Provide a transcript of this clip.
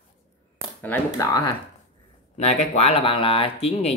Mình lấy bút đỏ ha. Này kết quả là bằng là 9.000.